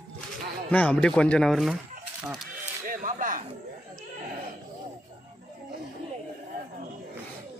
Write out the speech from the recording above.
அண்ணா அப்படியே கொஞ்சம் நவருண்ணா.